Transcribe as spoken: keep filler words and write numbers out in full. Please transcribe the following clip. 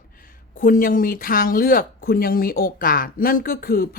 คุณยังมีทางเลือก คุณยังมีโอกาส นั่นก็คือ